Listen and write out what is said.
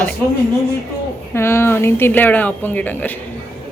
ಹಾಂ, ನೀನು ತಿನ್ಲೇ ಬೇಡ, ಅಪ್ಪಂಗೆ ಇಡಂಗಾರೆ.